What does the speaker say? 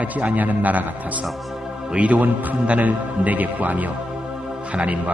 하지 아니하는 나라 같아서 의로운 판단을 내게 구하며 하나님과.